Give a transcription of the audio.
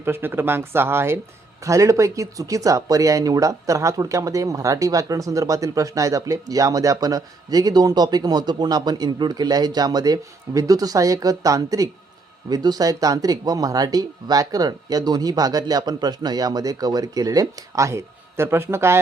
प्रश्न क्रमांक 6 आहे, खालीलपैकी चुकीचा पर्याय निवडा. तर हा थोडक्यामध्ये मराठी व्याकरण संदर्भातील प्रश्न आहेत आपले. यामध्ये आपण जे की दोन टॉपिक महत्त्वपूर्ण आपण इन्क्लूड केले आहेत, ज्यामध्ये विद्युत सहाय्यक तांत्रिक व मराठी व्याकरण या दोन्ही भागातले आपण प्रश्न यामध्ये कव्हर केलेले आहेत. तर प्रश्न काय?